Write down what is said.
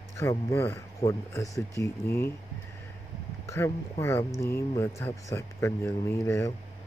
คำว่าคนอสุจินี้ คำความนี้เมื่อทับศัพท์กันอย่างนี้แล้ว